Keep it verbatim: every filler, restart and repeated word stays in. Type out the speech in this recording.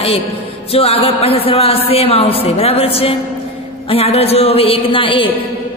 એક. જો આગળ પાછળ સરવાળા સેમ આવશે, બરાબર છે? અહીં આગળ જો હવે એકના એક.